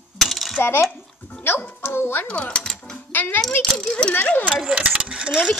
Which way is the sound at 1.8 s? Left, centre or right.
Left.